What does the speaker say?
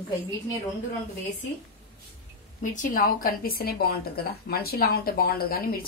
ఇంకా వీటిని రెండు రెండు వేసి, మిర్చి లావు కనిపిస్తేనే బాగుంటుంది కదా, మనిషి లావు ఉంటే బాగుండదు కానీ మిర్చి.